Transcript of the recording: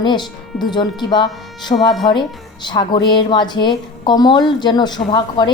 গণেশ দুজন কিবা শোভা ধরে, সাগরের মাঝে কমল যেন শোভা করে।